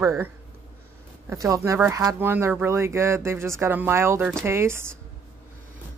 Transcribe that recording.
If y'all have never had one, they're really good. They've just got a milder taste.